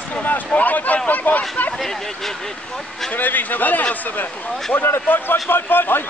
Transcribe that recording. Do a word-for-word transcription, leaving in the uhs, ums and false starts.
Tomáš, pojď, pojď, pojď, pojď, pojď. To nevíš, nebude to na sebe. Pojď, ale pojď, pojď, pojď, pojď.